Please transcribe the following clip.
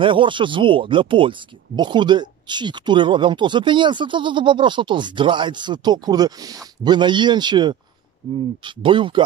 Najgorsze zło dla Polski, bo kurde ci, którzy robią to za pieniądze, to po prostu to zdrajcy, to kurde wynajęcie, bojówka.